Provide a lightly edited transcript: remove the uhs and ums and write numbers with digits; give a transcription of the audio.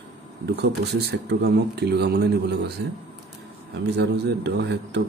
225 হেক্টগ্ৰামক কিলোগ্ৰামলৈ নিবলৈ কৈছে। আমি জানো যে 10 হেক্টৰ।